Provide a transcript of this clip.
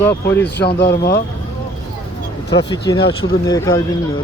Polis, jandarma. Trafik yeni açıldı, neye kadar bilmiyorum.